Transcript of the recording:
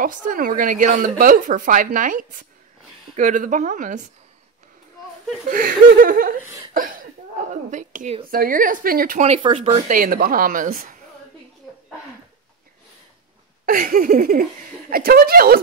Charleston, and we're going to get on the boat for 5 nights. Go to the Bahamas. Oh, thank you. So you're going to spend your 21st birthday in the Bahamas. Oh, thank you. I told you it was